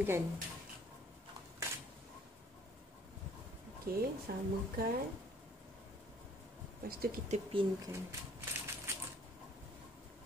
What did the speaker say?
Kan. Okey, samakan. Lepas tu kita pinkan.